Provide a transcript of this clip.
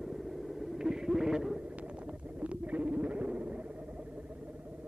Che siano tutte.